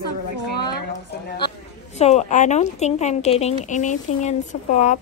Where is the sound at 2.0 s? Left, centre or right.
Centre.